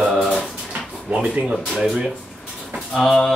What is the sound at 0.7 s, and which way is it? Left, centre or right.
Drawer open or close, right.